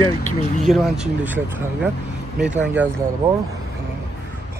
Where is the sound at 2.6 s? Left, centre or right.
Centre.